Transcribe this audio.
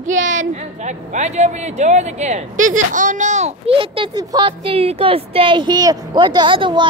Again. Why'd you open your doors again? This is, oh no. This is possibly gonna stay here. What the other one?